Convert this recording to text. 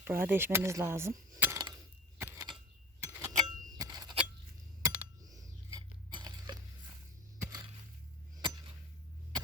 Toprağı değişmemiz lazım.